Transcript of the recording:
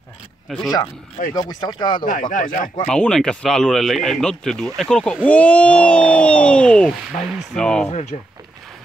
Adesso. Luciano, do quest'altra roba qua, Dai, dai, dai. Qua. Ma uno è incastrato, allora, non tutti e due. Eccolo qua. Oh! Ma hai visto? No.